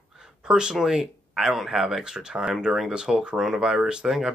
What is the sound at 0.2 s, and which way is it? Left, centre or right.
Speech, centre.